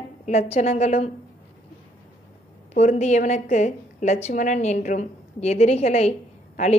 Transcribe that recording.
லட்சணங்களும் பொருந்தியவனுக்கு லட்சுமணன் என்றும், எதிரிகளை.